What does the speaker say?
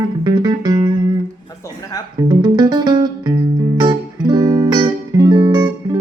ผสมนะครับ